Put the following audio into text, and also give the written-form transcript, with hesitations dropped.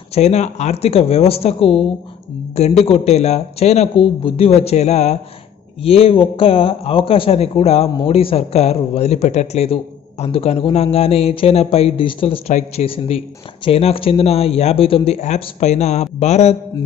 China ఆర్థిక వ్యవస్థకు గండి కొట్టేలా, చైనాకు బుద్ధి వచ్చేలా ఏ ఒక్క అవకాశాన్ని కూడా మోడీ సర్కార్ వదిలిపెట్టట్లేదు. అందుకు అనుగుణంగానే చైనాపై డిజిటల్ స్ట్రైక్ చేసింది. చైనాకు చెందిన 59 యాప్స్ పైన భారత్.